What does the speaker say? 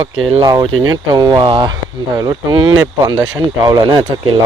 Kev laus ces nyob rau ntawm lub roob nej pom ntawd sab nraud lawm na, txoj kev laus.